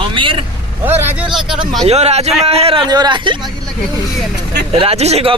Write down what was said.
Yo Raju ma heran, yo Raju. Raju se.